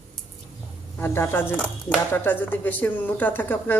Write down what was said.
আর ডাটাটা যদি বেশি মোটা থাকে আপনার।